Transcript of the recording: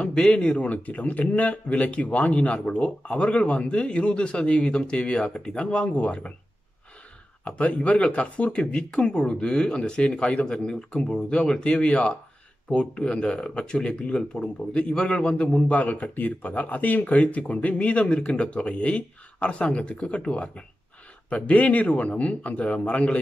பே நிறுவனத்திடம் என்ன விலைக்கு வாங்கினார்களோ அவர்கள் வந்து 20% தேவையாக கட்டி தான் வாங்குவார்கள். அப்போ இவர்கள் கர்ஃபூருக்கு விற்கும் பொழுது, அந்த காகிதம் விற்கும் பொழுது அவர்கள் தேவையா போட்டு அந்த வச்சுடைய பில்கள் போடும் பொழுது இவர்கள் வந்து முன்பாக கட்டியிருப்பதால் அதையும் கழித்து கொண்டு மீதம் இருக்கின்ற தொகையை அரசாங்கத்துக்கு கட்டுவார்கள். இப்போ பே நிறுவனம் அந்த மரங்களை